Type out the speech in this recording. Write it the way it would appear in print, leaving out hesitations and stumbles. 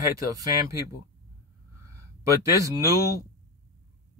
Hate to offend people, but this new